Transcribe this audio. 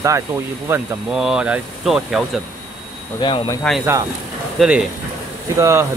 带多余部分怎么来做调整。首先我们看一下这里，这个很。